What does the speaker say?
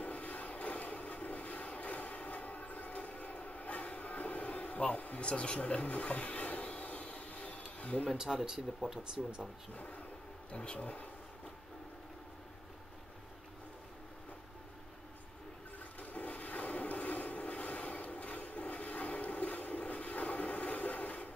Wow, wie ist er so schnell dahin gekommen? Momentane Teleportation, sag ich nur. Denke ich auch.